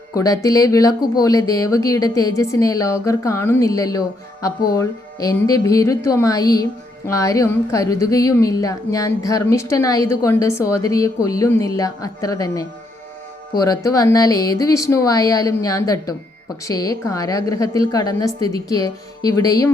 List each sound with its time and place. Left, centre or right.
0.1 s a woman's voice: centre